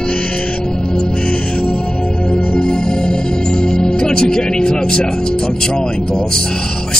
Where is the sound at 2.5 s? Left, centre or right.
Left.